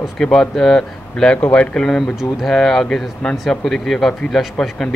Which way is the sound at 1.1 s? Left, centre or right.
Left.